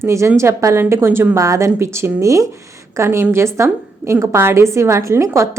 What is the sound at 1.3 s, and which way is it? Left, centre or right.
A woman's voice, right.